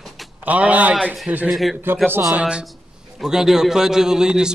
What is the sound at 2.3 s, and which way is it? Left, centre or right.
Speech, right.